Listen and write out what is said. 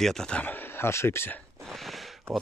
Где-то там ошибся. Вот.